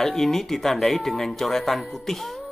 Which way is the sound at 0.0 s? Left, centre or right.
Centre.